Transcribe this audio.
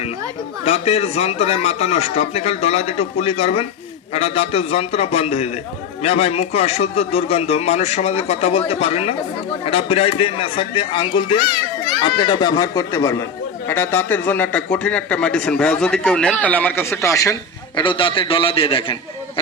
দাঁতের যন্ত্রণায় মাথা নষ্ট, আপনি খালি ডলা দিয়ে একটু পুলি করবেন, একটা দাঁতের যন্ত্রণা বন্ধ হয়ে যায়। মিয়া ভাই, মুখ অসহ্য দুর্গন্ধ, মানুষ সমাজে কথা বলতে পারেন না, এটা বিরাই দিয়ে, মেসাক দিয়ে, আঙ্গুল দিয়ে আপনি এটা ব্যবহার করতে পারবেন। এটা দাঁতের জন্য একটা কঠিন একটা মেডিসিন। ভাইয়া যদি কেউ নেন তাহলে আমার কাছে একটু আসেন, এটা দাঁতের ডলা দিয়ে দেখেন।